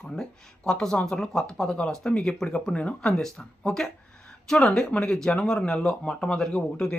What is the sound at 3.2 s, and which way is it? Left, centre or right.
Speech, centre.